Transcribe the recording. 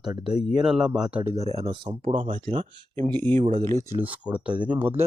ಮಾತಾಡಿದ್ದಾರೆ, ಏನೆಲ್ಲ ಮಾತಾಡಿದ್ದಾರೆ ಅನ್ನೋ ಸಂಪೂರ್ಣ ಮಾಹಿತಿನ ನಿಮಗೆ ಈ ವಿಡಿಯೋದಲ್ಲಿ ತಿಳಿಸ್ಕೊಡ್ತಾ ಇದ್ದೀನಿ. ಮೊದಲೇ.